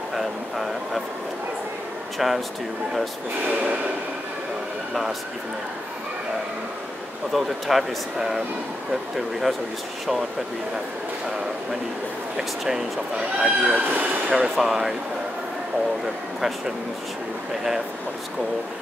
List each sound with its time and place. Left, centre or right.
0.1 s a sound: centre
2.1 s speech: centre
7.3 s speech: centre
12.4 s speech: centre
13.7 s speech: right
14.3 s speech: centre
16.3 s speech: centre